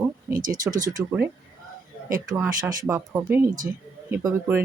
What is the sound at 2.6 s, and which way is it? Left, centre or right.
Speech, centre.